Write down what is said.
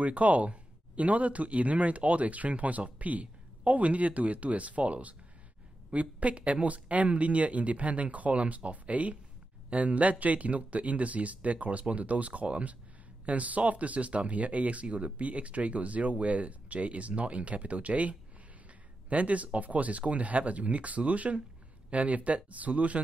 Recall, in order to enumerate all the extreme points of P, all we need to do is do as follows. We pick at most m linear independent columns of A, and let J denote the indices that correspond to those columns, and solve the system here, AX equal to B, xj equal to 0, where j is not in capital J. Then this, of course, is going to have a unique solution, and if that solution